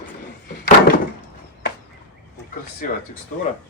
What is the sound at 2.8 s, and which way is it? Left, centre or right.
Speech, left.